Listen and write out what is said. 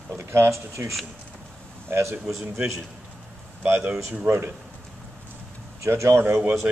Of the Constitution as it was envisioned by those who wrote it. Judge Arnow was a